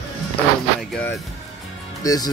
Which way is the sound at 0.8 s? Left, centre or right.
Centre.